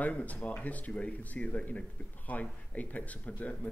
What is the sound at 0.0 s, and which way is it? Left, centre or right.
Speech, left.